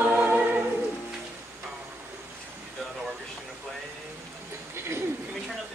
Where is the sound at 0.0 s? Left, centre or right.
Right.